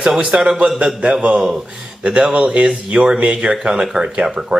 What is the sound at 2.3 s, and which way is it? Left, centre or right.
Speech, right.